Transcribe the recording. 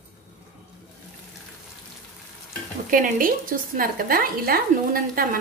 ఓకేనండి, చూస్తున్నారు కదా, ఇలా నూనెంతా.